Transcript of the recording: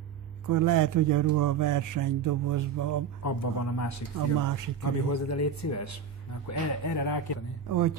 Akkor lehet, hogy a ruha verseny dobozba. Abban van a másik film. A másik. Gabi, hozzád el, légy szíves? Akkor erre rákérdeni. Hogy.